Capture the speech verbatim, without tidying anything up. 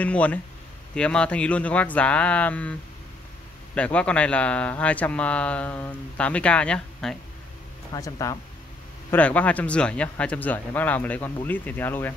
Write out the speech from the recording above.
Nguồn ấy thì em thanh lý luôn cho các bác giá để các bác con này là hai trăm tám mươi k nhá. Đấy, hai trăm tám mươi. Thôi để các bác hai trăm rưỡi nhá, hai trăm rưỡi. Bác nào mà lấy con bốn lít thì, thì alo em.